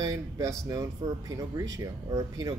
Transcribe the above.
Best known for Pinot Grigio or Pinot